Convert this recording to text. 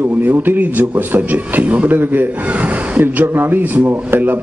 Utilizzo questo aggettivo, credo che il giornalismo e la